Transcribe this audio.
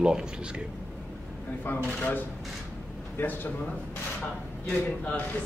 Lot of this game. Any final ones, guys? Yes, gentlemen. Jurgen, this